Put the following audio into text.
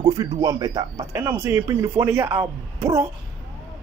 Go fit do one better, but ɛnam sɛ yɛn mpanyinfoɔ no yɛ aborɔ.